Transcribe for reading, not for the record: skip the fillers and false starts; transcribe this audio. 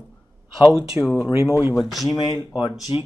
How to remove your Gmail or G